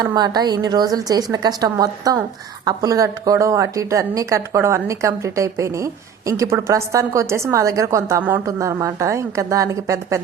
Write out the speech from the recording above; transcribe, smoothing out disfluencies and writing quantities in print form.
అనమాట. ఇన్ని రోజులు చేసిన కష్టం మొత్తం అప్పులు కట్టుకోవడం, అటు ఇటు అన్నీ కట్టుకోవడం, అన్నీ కంప్లీట్ అయిపోయినాయి. ఇంక ఇప్పుడు ప్రస్తుతానికి వచ్చేసి మా దగ్గర కొంత అమౌంట్ ఉందన్నమాట. ఇంకా దానికి పెద్ద పెద్ద.